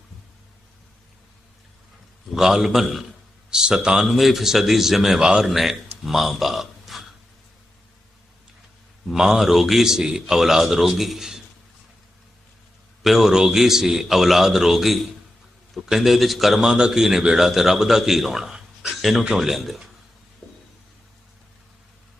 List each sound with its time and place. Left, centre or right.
2.3 s a man's voice: centre
3.5 s speech: centre
4.0 s a man's voice: centre
5.2 s speech: centre
5.5 s a man's voice: centre
9.1 s a man's voice: centre
13.0 s a man's voice: centre